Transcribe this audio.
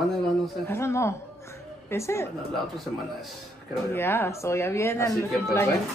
No sé. I don't know. Is it? Bueno, la otra semana es, creo yo. Yeah, so ya viene el Así que, pues, cumpleaños. Bueno.